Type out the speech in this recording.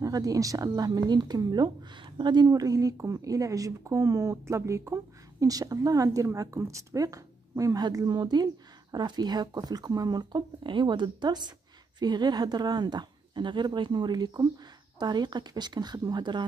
غادي ان شاء الله ملي نكملو غادي نوريه لكم، إلى عجبكم وطلب لكم ان شاء الله غندير معكم التطبيق. المهم هذا الموديل راه فيه هكا في الكمام والقب عوض الضرس فيه غير هاد الرانده. أنا غير بغيت نوري لكم الطريقة كيفاش كنخدموا هاد.